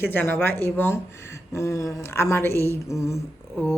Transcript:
জানাবা এবং আমার এই।